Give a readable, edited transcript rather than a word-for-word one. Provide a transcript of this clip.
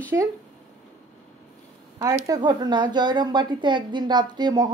আর একটা ঘটনা, জয়রামবাটিতে একদিন রাত্রে মহা